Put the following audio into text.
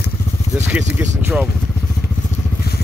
Just in case he gets in trouble.